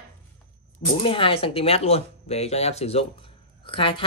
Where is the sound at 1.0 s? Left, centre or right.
Centre.